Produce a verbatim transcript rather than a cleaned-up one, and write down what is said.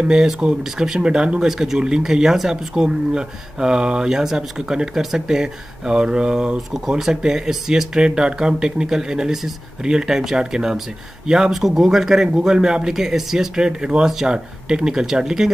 मैं इसको डिस्क्रिप्शन में डाल दूंगा, इसका जो लिंक है, यहाँ से आप इसको यहाँ से आप इसको कनेक्ट कर सकते हैं और उसको खोल सकते हैं S C S trade dot com technical analysis real time chart के नाम से। या आप उसको गूगल करें, गूगल में आप लिखें S C S trade advance chart technical chart लिखेंगे।